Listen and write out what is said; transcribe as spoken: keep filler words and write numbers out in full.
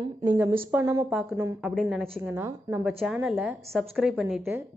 நீங்கள் மிஸ் பண்ணாமல் பார்க்கணும் அப்படின்னு நினச்சிங்கன்னா நம்ம சேனலை சப்ஸ்கிரைப் பண்ணிவிட்டு.